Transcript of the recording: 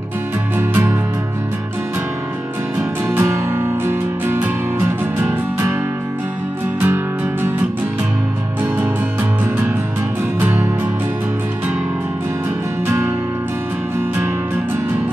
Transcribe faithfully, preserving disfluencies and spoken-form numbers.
(no speech)